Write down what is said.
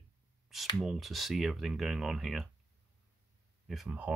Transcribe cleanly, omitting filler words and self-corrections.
Small to see everything going on here if I'm